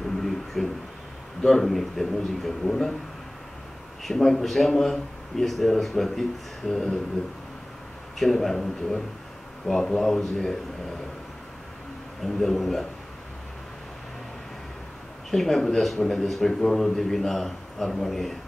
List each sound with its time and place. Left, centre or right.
0.6 s a man's voice: centre
4.0 s a man's voice: centre
8.2 s a man's voice: centre
12.2 s a man's voice: centre
15.3 s a man's voice: centre